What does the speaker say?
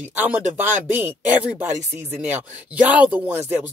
I'm a divine being. Everybody sees it now. Y'all the ones that was